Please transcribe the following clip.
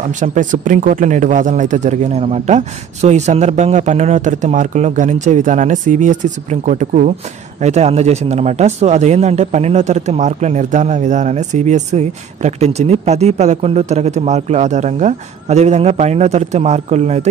అంశంపై సుప్రీంకోర్టులో నేడు వాదనలు అయితే జరిగాయి అనమాట. సో ఈ సందర్భంగా 12వ తరగతి మార్కులను గణించే విధానాన్ని సిబిఎస్ఈ సుప్రీంకోర్టుకు అయితే అందజేసిందనమాట. సో అదేంటంటే 12వ తరగతి మార్కుల నిర్ధారణ విధానాన్ని సిబిఎస్ఈ ప్రకటించింది. 10, 11 తరగతి మార్కుల ఆధారంగా అదేవిధంగా 12వ తరగతి మార్కులను అయితే